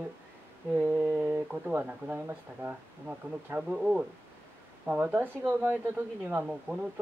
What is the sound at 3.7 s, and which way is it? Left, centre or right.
Speech, centre.